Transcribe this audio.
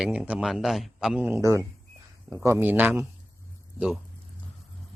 งยังทำงานได้ ปั๊มยังเดิน แล้วก็มีน้ำ ดู